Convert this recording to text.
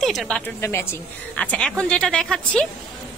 এটার বাটনটা ম্যাচিং। আচ্ছা, এখন যেটা দেখাচ্ছি।